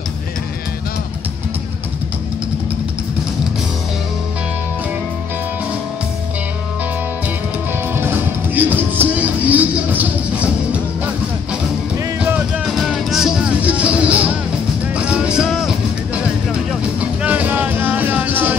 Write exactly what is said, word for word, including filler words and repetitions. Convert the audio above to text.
You can say you got something, something you can love.